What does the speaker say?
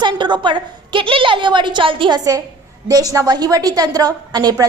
સેન્ટરો પણ કેટલી લાલિયાવાડી ચાલતી હશે? દેશના વહીવટી તંત્ર અને